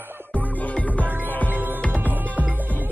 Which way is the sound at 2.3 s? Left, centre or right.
Right.